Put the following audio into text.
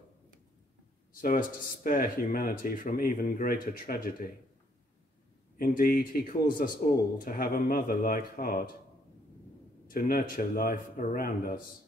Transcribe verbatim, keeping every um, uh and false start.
so as to spare humanity from even greater tragedy. Indeed, he calls us all to have a mother-like heart, to nurture life around us.